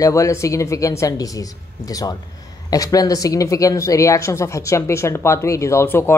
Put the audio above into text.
Level, significance and disease. This all. Explain the significance reactions of HMP shunt pathway. It is also called